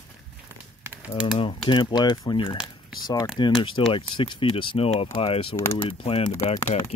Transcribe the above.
I don't know, camp life when you're socked in, there's still like 6 feet of snow up high, so where we had planned to backpack